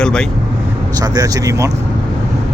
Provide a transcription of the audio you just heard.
ভাই, সাথে আছেন ইমন।